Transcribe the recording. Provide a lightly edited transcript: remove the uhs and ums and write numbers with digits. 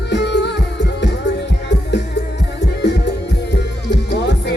โอ้ยละเนอ ขอเสีย